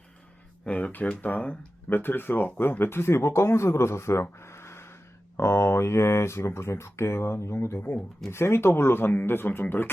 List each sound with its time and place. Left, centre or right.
0.6 s speech: left
1.9 s speech: left